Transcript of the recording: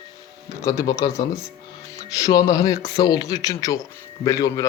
Dikkatli bakarsanız şu anda hani kısa olduğu için çok belli olmuyor.